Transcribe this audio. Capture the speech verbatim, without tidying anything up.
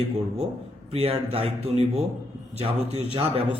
করব, প্রিয়ার দায়িত্ব নিব, যাবতীয় যা ব্যবস্থা।